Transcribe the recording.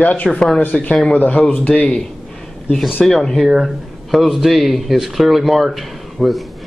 Got your furnace, it came with a hose D. You can see on here, hose D is clearly marked with